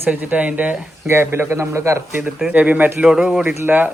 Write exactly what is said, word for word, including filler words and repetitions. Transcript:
അനുസരിച്ചിട്ട് അതിന്റെ ഗ്യാപ്പിലൊക്കെ നമ്മൾ കറക്റ്റ് ചെയ്തിട്ട് ഹെവി മെറ്റലോട് കൂടിയിട്ടുള്ള.